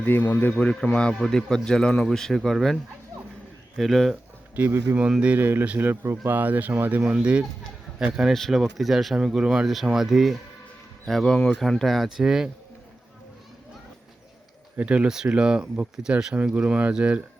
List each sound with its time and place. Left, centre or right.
0.0 s speech: left
0.7 s a man's voice: centre
3.8 s speech: centre
4.1 s a sound: right
5.2 s speech: right
7.0 s speech: centre
8.3 s a man's voice: centre
14.8 s speech: centre